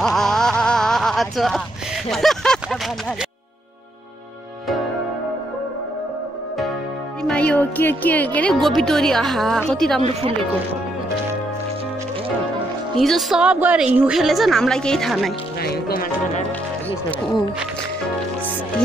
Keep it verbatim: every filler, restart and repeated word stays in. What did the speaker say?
यो के के के अरे गोपीतोरी, आहा कति राम्रो फुलेको। हिजो सब गएर हिउँ खेलेछन्, हामीलाई केही थाहा नै।